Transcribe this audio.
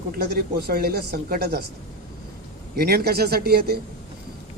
कुठलं तरी कोसळलेलं संकटच असतं. युनियन कशासाठी येते?